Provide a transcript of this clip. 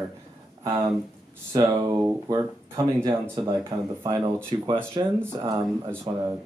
So we're coming down to like kind of the final two questions. I just want to